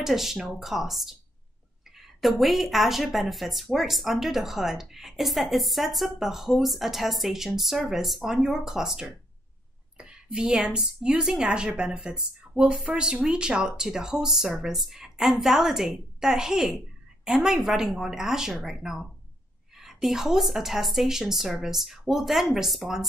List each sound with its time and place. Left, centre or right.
0.0 s a woman's voice: centre